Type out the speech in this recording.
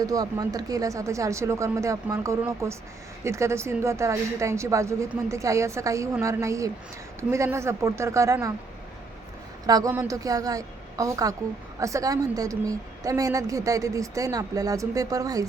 तू अपमान तर केलास, आता 400 लोकांमध्ये अपमान करू नकोस. तितक्यातच सिंधू आता राजश्रीताईंची बाजू घेत म्हणते की आई, असं काही होणार नाही आहे, तुम्ही त्यांना सपोर्ट तर करा ना. राघव म्हणतो की अगं अहो काकू, असं काय म्हणताय तुम्ही, त्या मेहनत घेताय ते दिसतंय ना आपल्याला, अजून पेपर व्हायचे.